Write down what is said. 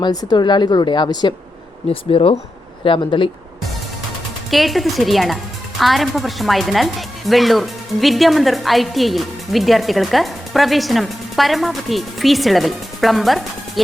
മത്സ്യത്തൊഴിലാളികളുടെ ആവശ്യം. News bureau, Ramanthali. കേട്ടത് ശരിയാണ്. ആരംഭ വർഷമായതിനാൽ വെള്ളൂർ വിദ്യാമന്ദിർ ITIയിൽ വിദ്യാർത്ഥികൾക്ക് പ്രവേശനം പരമാവധി ഫീസ് ഇളവിൽ. പ്ലംബർ,